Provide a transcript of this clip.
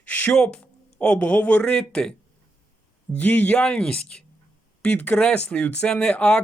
Щоб обговорити діяльність, підкреслюю, це не